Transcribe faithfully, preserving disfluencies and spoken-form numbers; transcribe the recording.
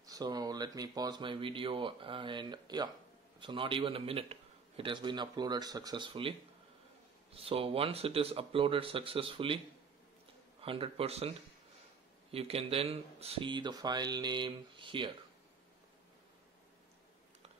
So let me pause my video, and yeah, so not even a minute, it has been uploaded successfully. So once it is uploaded successfully, hundred percent, you can then see the file name here.